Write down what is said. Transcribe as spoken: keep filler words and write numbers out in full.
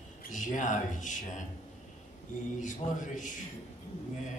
Zjawić się i złożyć nie.